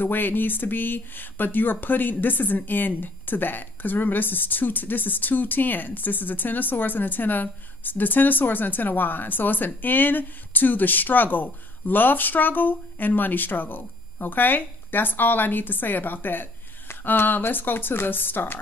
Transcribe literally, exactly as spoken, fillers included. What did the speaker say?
The way it needs to be, but you are putting, this is an end to that. Because remember, this is two, this is two tens. This is a ten of swords and a ten of, the ten of swords and a ten of wands. So it's an end to the struggle, love struggle and money struggle. Okay. That's all I need to say about that. Uh, let's go to the star.